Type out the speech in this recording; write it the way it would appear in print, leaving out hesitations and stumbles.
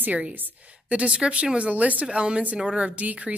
Series. The description was a list of elements in order of decreasing.